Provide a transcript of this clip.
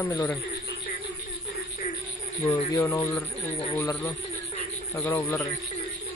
Lur. Iki ono uler, uler lho. Tak kira uler.